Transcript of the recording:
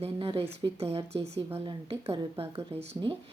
ఏదైనా రెసిపీ తయారు చేసి ఇవ్వాలంటే కరివేపాకు రైస్ని.